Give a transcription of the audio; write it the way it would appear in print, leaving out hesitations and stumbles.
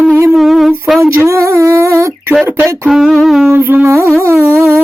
Benim ufacık körpe kuzular.